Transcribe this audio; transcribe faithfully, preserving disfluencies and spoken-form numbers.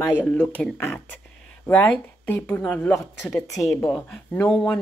Looking at, right? They bring a lot to the table. No one